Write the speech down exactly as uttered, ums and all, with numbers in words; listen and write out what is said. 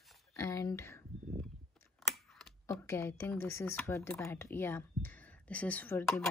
And okay, I think this is for the battery. Yeah, this is for the.